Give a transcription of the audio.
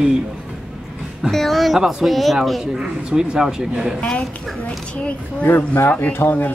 How about sweet and sour chicken? Sweet and sour chicken. Cherry Your mouth, your tongue.